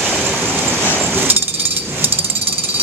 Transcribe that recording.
(no speech)